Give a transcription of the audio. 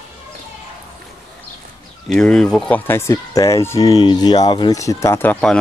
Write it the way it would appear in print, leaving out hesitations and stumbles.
E eu vou cortar esse pé de árvore que tá atrapalhando.